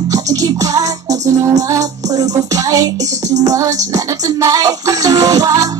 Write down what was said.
Had to keep quiet once in a while, put up a fight. It's just too much, night after night. After a while.